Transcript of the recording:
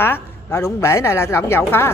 Rồi đụng bể này là tự động vào ổ khóa.